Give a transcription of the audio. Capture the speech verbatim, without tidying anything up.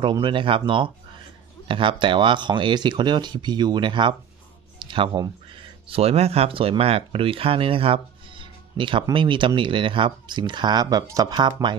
ลมด้วยนะครับเนาะ นะครับ แต่ว่าของ เอ ซี เขาเรียกว่า ที พี ยู นะครับ ครับผม สวยมากครับ สวยมาก มาดูอีกข้างนึงนะครับ นี่ครับ ไม่มีตำหนิเลยนะครับ สินค้าแบบสภาพใหม่